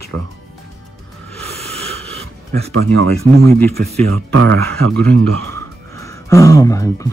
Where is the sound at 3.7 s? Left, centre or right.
Right.